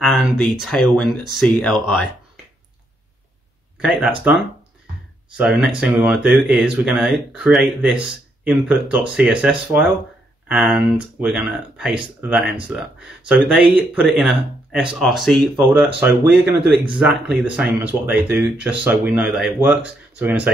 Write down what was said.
and the Tailwind CLI. Okay, that's done. So next thing we want to do is we're going to create this input.css file, and we're going to paste that into that. So they put it in a SRC folder. So we're going to do exactly the same as what they do, just so we know that it works. So we're going to say